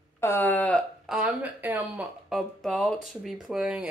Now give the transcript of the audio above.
I am about to be playing